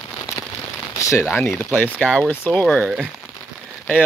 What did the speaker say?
Shit, I need to play Skyward Sword. Hell.